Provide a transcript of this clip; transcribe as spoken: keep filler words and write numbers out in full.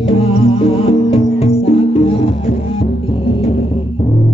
Sakarati.